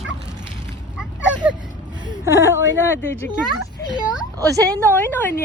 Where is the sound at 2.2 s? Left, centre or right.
Centre.